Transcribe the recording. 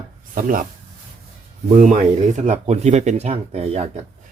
สำหรับ มือใหม่หรือสำหรับคนที่ไม่เป็นช่างแต่อยากจะ